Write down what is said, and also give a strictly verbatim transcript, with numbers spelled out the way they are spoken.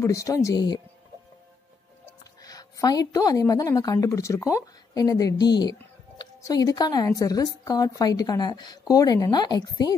கண்டுபிடிச்சிட்டோம் JA. Five two அதே மாதிரி தான் நம்ம கண்டுபிடிச்சிருக்கோம் என்னது டிஏ. ஸோ இதுக்கான answer risk card ஃபைட்டுக்கான கோடு என்னென்னா எக்ஸி.